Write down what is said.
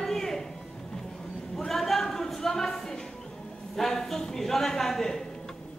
Buradan kurtulamazsın. Sen sus Mihran Efendi.